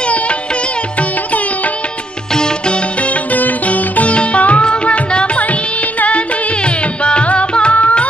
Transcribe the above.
పావనమైనది బాబా.